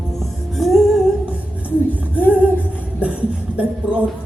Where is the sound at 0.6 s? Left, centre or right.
Centre.